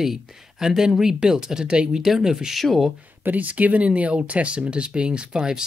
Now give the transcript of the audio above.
and then rebuilt at a date we don't know for sure, but it's given in the Old Testament as being 5